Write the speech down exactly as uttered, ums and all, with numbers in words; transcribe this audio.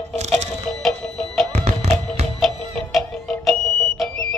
(no speech)